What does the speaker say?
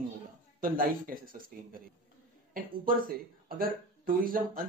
होगा तो लाइफ कैसे सस्टेन करेगी? एंड ऊपर से अगर टूरिज्म।